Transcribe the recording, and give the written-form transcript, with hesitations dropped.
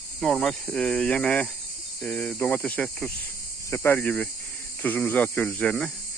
Normal yemeğe domatese tuz seper gibi tuzumuzu atıyoruz üzerine.